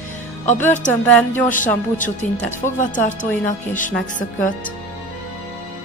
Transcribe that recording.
A börtönben gyorsan búcsút intett fogvatartóinak és megszökött.